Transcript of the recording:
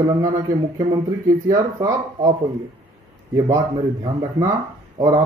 तेलंगाना के मुख्यमंत्री केसीआर साहब आप होंगे। ये बात मेरे ध्यान रखना। और आप।